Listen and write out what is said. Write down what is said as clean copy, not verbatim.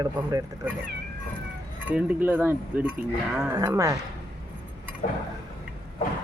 எடுப்போம்னு எடுத்துகிட்டு இருக்கேன். 2 கிலோ தான் எடுப்பீங்களா? ஆமாம்.